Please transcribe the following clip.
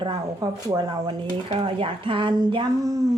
เราครอบครัวเราวันนี้ก็อยากทานยำ